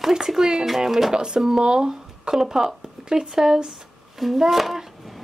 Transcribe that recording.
Glitter glue, and then we've got some more Colourpop glitters in there.